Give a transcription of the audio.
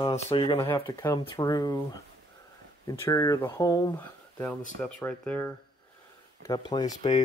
So you're going to have to come through interior of the home, down the steps right there. Got plenty of space.